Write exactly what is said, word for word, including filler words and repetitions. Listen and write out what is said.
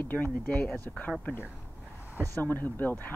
During the day as a carpenter, as someone who built